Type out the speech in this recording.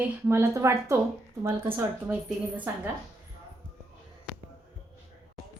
मला तर वाटतो, तुम्हाला कसं वाटतं मैत्रिणीनं सांगा.